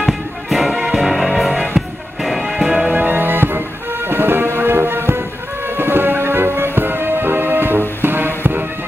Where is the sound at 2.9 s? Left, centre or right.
Right.